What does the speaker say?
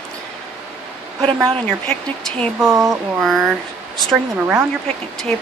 Put them out on your picnic table or string them around your picnic table.